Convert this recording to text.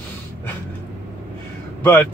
But